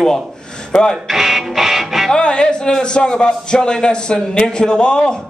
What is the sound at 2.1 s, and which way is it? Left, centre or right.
A man's voice, left.